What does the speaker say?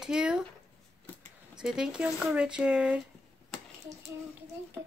Too. Say thank you, Uncle Richard. Thank you.